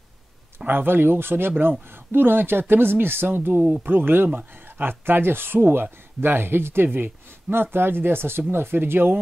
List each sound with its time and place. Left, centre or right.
0.7 s speech: right